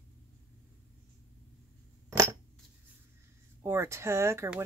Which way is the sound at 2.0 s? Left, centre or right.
Centre.